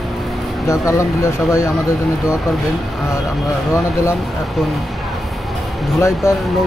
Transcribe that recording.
যাক আলহামদুলিল্লাহ, সবাই আমাদের জন্য দোয়া করবেন। আর আমরা রওনা দিলাম এখন ধোলাইপাড় নৌ।